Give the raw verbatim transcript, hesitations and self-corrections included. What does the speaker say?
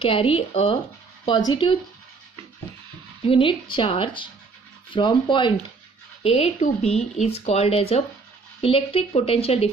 Carry a positive unit charge from point A to B is called as a electric potential.